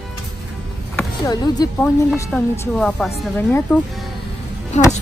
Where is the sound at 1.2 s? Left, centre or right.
Centre.